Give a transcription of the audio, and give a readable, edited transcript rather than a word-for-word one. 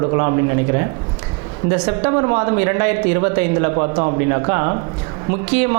கொடுக்கலாம் அப்படின்னு நினைக்கிறேன். இந்த செப்டம்பர் மாதம் 2025 பார்த்தோம் அப்படின்னாக்கா முக்கியமாக.